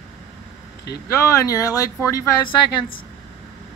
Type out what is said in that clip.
Keep going, you're at like 45 seconds.